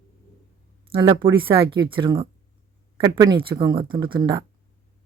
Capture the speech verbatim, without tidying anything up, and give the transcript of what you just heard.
நல்லா பொடிசாக ஆக்கி வச்சுருங்க. கட் பண்ணி வச்சுக்கோங்க துண்டு துண்டாக.